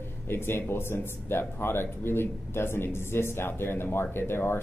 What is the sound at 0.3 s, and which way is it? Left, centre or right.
Speech, left.